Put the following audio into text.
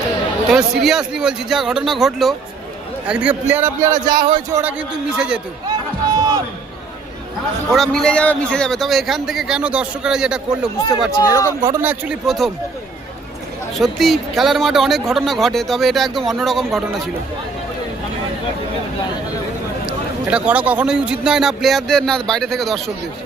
তবে সিরিয়াসলি বলছি, যা ঘটনা ঘটলো, একদিকে প্লেয়াররা যা হয়েছে ওরা কিন্তু মিশে যেত, ওরা মিলে যাবে, মিশে যাবে। তবে এখান থেকে কেন দর্শকেরা যেটা করলো বুঝতে পারছি না। এরকম ঘটনা অ্যাকচুয়ালি প্রথম। সত্যি খেলার মাঠে অনেক ঘটনা ঘটে, তবে এটা একদম অন্যরকম ঘটনা ছিল। এটা করা কখনোই উচিত নয়, না প্লেয়ারদের না বাইরে থেকে দর্শকদের।